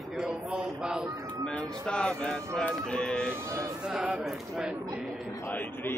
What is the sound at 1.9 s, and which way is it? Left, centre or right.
Speech, centre.